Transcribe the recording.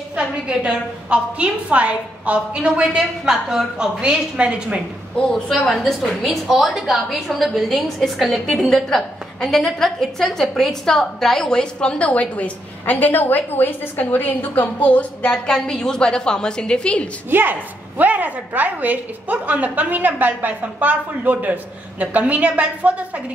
Segregator of Theme 5 of Innovative Methods of Waste Management. Oh, so I've understood. Means all the garbage from the buildings is collected in the truck, and then the truck itself separates the dry waste from the wet waste, and then the wet waste is converted into compost that can be used by the farmers in their fields. Yes, whereas the dry waste is put on the conveyor belt by some powerful loaders. The conveyor belt further segregates